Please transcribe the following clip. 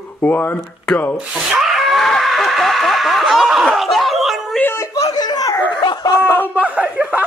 1, go. Oh, that one really fucking hurt! Oh my god!